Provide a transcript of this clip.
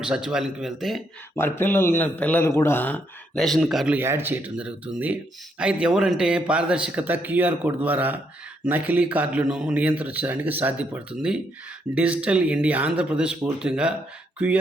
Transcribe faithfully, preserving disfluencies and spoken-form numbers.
సచివాలయంకి వెళ్తే వారి పిల్లల పిల్లలు కూడా రేషన్ కార్డులు యాడ్ చేయటం జరుగుతుంది. అయితే ఎవరంటే పారదర్శకత, క్యూఆర్ కోడ్ ద్వారా నకిలీ కార్డులను నియంత్రించడానికి సాధ్యపడుతుంది. డిజిటల్ ఇండియా ఆంధ్రప్రదేశ్ పూర్తిగా క్యూఆర్.